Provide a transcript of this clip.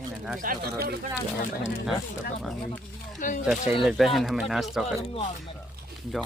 નાસ્તો કરવા બી નાસ્તો કરવા. તો શૈલેષભાઈ અમે નાસ્તો કરે જો.